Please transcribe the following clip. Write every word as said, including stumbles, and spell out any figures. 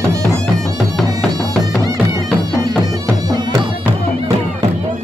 (no speech)